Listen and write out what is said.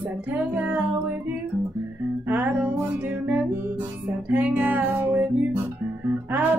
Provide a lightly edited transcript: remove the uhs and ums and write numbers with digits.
Except hang out with you. I don't want to do nothing except hang out with you. I